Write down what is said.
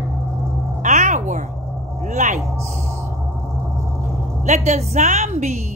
Our lights. Let the zombies.